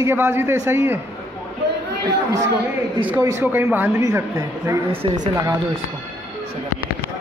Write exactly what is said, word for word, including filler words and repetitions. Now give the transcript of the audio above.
के पास भी तो ऐसा ही है। इसको इसको इसको कहीं बांध भी सकते हैं, ऐसे ऐसे लगा दो इसको।